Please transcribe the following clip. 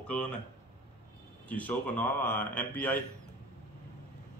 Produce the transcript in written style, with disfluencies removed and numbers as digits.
Cơ này, chỉ số của nó là MPa.